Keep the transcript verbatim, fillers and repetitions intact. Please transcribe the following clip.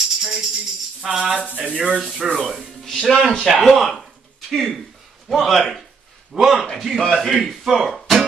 Tracy, Todd, and yours truly. Sláinte. One, two, one. Buddy. One, two, Buddy. Three, four.